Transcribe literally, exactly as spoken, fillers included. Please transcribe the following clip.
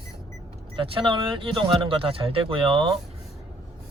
자, 채널 이동하는 거 다 잘 되고요.